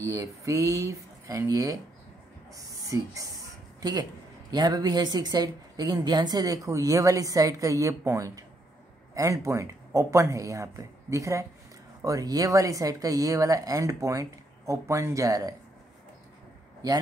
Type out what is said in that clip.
ये fifth and ये six, ठीक है। यहाँ पे भी है सिक्स साइड, लेकिन ध्यान से देखो ये वाली साइड का ये point and point open है, यहाँ पे दिख रहा है, और ये वाली साइड का ये वाला and point open जा रहा है।